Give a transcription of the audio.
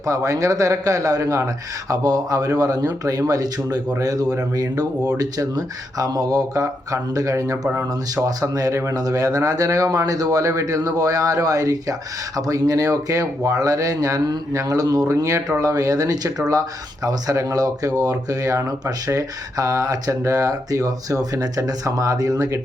ഭയങ്കര തിരക്കാണ് എല്ലാവരും കാണാൻ. അപ്പോൾ അവർ പറഞ്ഞു ട്രെയിൻ വലിച്ചുകൊണ്ട് പോയി കുറേ ദൂരം. വീണ്ടും ഓടിച്ചെന്ന് ആ മുഖമൊക്കെ കണ്ടു കഴിഞ്ഞപ്പോഴാണ് ഒന്ന് ശ്വാസം നേരെ വീണത്. വേദനാജനകമാണ് ഇതുപോലെ വീട്ടിൽ നിന്ന് പോയ ആരോ ആയിരിക്കാം. അപ്പോൾ ഇങ്ങനെയൊക്കെ വളരെ ഞങ്ങൾ നുറുങ്ങിയിട്ടുള്ള വേദനിച്ചിട്ടുള്ള അവസരങ്ങളൊക്കെ ഓർക്കുകയാണ്. പക്ഷേ അച്ഛന്റെ തിയോഫിനച്ഛന്റെ സമാധിയിൽ നിന്ന്.